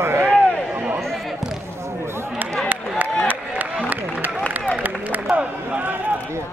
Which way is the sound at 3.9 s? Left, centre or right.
Right.